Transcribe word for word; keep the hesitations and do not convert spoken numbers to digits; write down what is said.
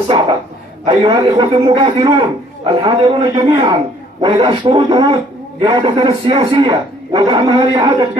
الصعبة. أيها الإخوة المقاتلون الحاضرون جميعا، وإذ أشكر جهود قيادتنا السياسية ودعمها لإعادة.